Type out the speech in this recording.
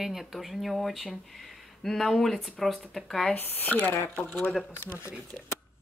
Тоже не очень. На улице просто такая серая погода, посмотрите.